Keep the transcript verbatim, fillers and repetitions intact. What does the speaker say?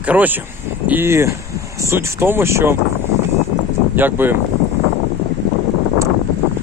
Коротше, і суть в тому, що якби.